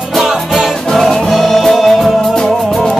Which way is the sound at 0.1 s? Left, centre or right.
Centre.